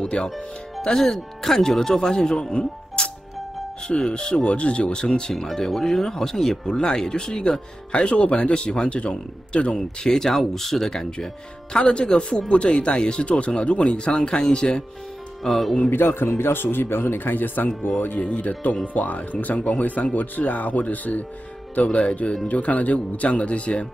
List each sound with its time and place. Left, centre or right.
0.0 s speech: left
0.9 s speech: centre
3.8 s speech: left
5.3 s speech: centre; by 9.8 s left
9.8 s speech: centre
10.9 s speech: centre
15.4 s speech: centre
15.9 s a man's voice: left
18.2 s speech: left